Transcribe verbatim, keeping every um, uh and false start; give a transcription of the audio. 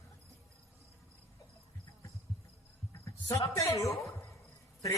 सत्ययुग.